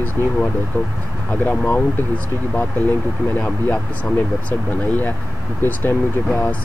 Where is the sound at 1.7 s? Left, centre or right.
Centre.